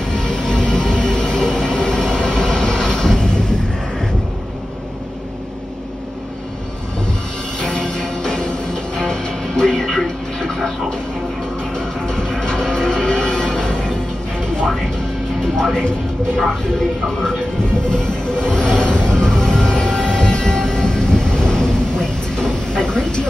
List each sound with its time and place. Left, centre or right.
0.1 s music: centre
1.8 s vehicle: centre
7.6 s music: centre
15.5 s music: centre
17.8 s music: centre
19.2 s music: centre
19.7 s train: centre
22.8 s a sound: centre